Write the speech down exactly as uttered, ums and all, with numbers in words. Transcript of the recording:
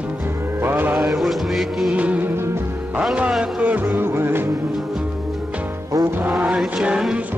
While I was making our life a ruin, oh, conscience.